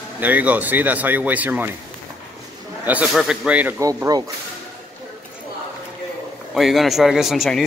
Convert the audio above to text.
There you go. See, that's how you waste your money. That's a perfect way to go broke. Oh, you're gonna try to get some Chinese?